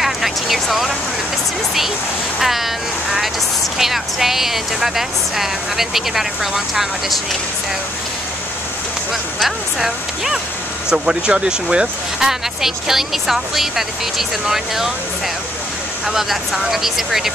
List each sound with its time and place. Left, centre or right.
0.0 s vehicle: centre
2.4 s speech: centre
9.4 s speech: centre
12.3 s speech: centre
16.1 s speech: centre